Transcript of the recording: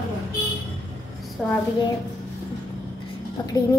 सो अब ये पकड़ी नहीं।